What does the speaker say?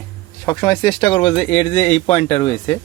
সবসময় চেষ্টা করবো যে এর যে এই পয়েন্টটা রয়েছে।